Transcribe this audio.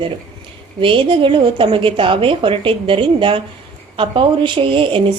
ವೇದಗಳು ತಮಗೆ ತಾವೇ ಹೊರಟಿದ್ದರಿಂದ ಅಪೌರುಷೇಯ.